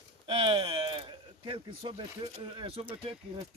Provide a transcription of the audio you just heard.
Quelques sauveteurs qui restent.